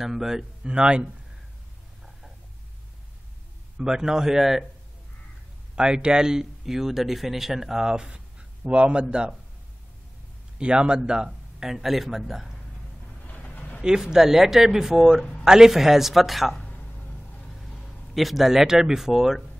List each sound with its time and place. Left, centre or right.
0.0 s speech: centre
3.7 s speech: centre
5.8 s speech: centre
10.6 s speech: centre
13.3 s a sound: left
13.8 s speech: centre